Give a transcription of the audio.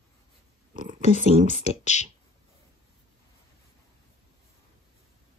the same stitch.